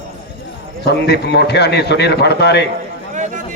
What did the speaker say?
संदीप मोठे आणि सुनील फडतारे.